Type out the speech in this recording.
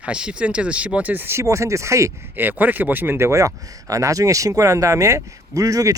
한 10cm에서 15cm 사이, 예, 그렇게 보시면 되고요. 나중에 심고 난 다음에 물주기.